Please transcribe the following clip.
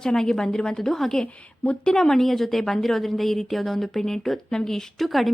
ಚೆನ್ನಾಗಿ ಬಂದಿರುವಂಥದ್ದು. ಹಾಗೆ ಮುತ್ತಿನ ಮಣಿಯ ಜೊತೆ ಬಂದಿರೋದ್ರಿಂದ ಈ ರೀತಿಯಾದ ಒಂದು ಪೆಂಡೆಂಟು ನಮಗೆ ಇಷ್ಟು ಕಡಿಮೆ.